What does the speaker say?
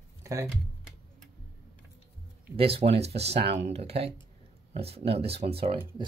Okay. This one is for sound, okay? No, this one, sorry. This